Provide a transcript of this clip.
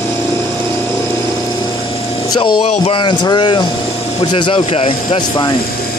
It's oil burning through, which is okay. That's fine.